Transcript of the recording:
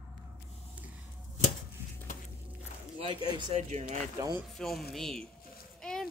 Like I said, Jeremiah, don't film me. And.